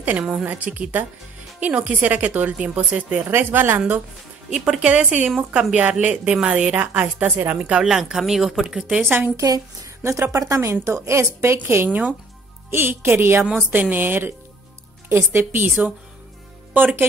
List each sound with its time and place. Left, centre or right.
0.2 s a woman's voice: centre
0.5 s a woman's voice: right
3.3 s a woman's voice: right
4.5 s a woman's voice: centre
10.0 s a woman's voice: right
16.7 s speech: right